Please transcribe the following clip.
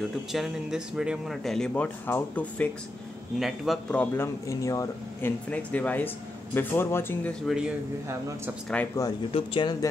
YouTube channel. In this video I'm going to tell you about how to fix network problem in your Infinix device. Before watching this video, if you have not subscribed to our YouTube channel, then